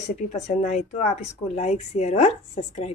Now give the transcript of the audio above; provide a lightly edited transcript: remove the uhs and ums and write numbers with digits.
Recipe पसंद आई तो आप इसको लाइक, शेयर और सब्सक्राइब।